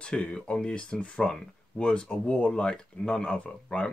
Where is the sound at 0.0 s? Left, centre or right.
Left.